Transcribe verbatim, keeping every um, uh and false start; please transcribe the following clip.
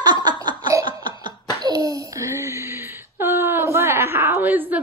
Oh, but how is the